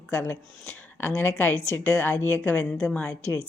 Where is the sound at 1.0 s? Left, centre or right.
Left.